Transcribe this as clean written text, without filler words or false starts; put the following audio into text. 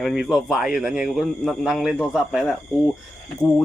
มันมีโซฟาอยู่นั้นไงกูก็นั่งเล่นโทรศัพท์ไปแหละกู